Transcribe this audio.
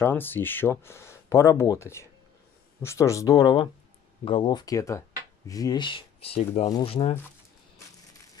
Шанс еще поработать. Ну что ж, здорово. Головки — это вещь всегда нужная.